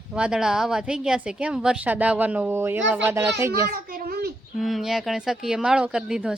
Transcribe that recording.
વાદળા આવા થઈ ગયા છે, કેમ વરસાદ આવવાનો હોય એવા વાદળા થઈ ગયા છે. ત્યાં કણે સખીએ માળો કરી દીધો.